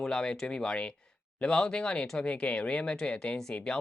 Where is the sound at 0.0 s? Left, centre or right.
Centre.